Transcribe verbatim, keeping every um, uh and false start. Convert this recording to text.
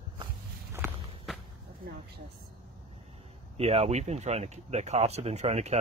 Obnoxious. Yeah, we've been trying to, the cops have been trying to catch.